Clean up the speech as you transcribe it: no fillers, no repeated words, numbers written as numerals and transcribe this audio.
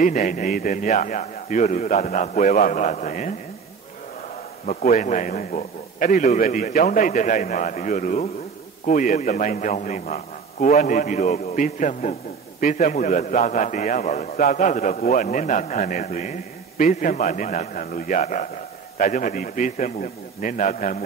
နိုင်နေသည်မြဒီတို့သာသနာကွယ်ပါမလားဆိုရင် မကွယ်နိုင်ဘူးပေါ့။ အဲ့ဒီလိုပဲ ဒီကျောင်းတိုက်တိုက်မှာ ဒီတို့ကိုယ့်ရဲ့သမိုင်းကြောင်းလေးမှာ ကိုကနေပြီးတော့ ပေးဆက်မှု ပေးဆက်မှုဆိုတာ စာကတရားပါပဲ။ စာကဆိုတော့ ကိုကနစ်နာခံတယ်ဆိုရင် ပေးဆက်မှနစ်နာခံလို့ရတာပဲ။ ဒါကြောင့်မို့ ဒီပေးဆက်မှု နစ်နာခံမှု